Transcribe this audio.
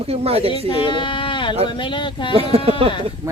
คือมาจังซี่ สวัสดีค่ะ รวยไม่เลิกค่ะ